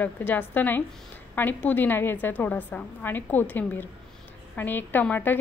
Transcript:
जास्त नाही, आणि पुदिना घ्यायचा आहे थोडासा आणि कोथिंबीर आणि एक टमाटर.